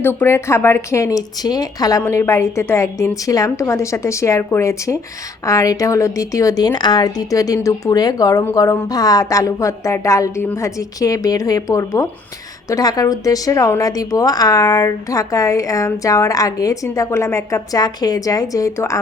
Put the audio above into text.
দুপুরের খাবার খেয়ে নিচ্ছি। খালামণির বাড়িতে তো একদিন ছিলাম, তোমাদের সাথে শেয়ার করেছি। আর এটা হলো দ্বিতীয় দিন। আর দ্বিতীয় দিন দুপুরে গরম গরম ভাত, আলু ভর্তা, ডাল, ডিম ভাজি খেয়ে বের হয়ে পড়ব। তো ঢাকার উদ্দেশ্যে রওনা দিব। আর ঢাকায় যাওয়ার আগে চিন্তা করলাম এক কাপ চা খেয়ে যাই, যেহেতু।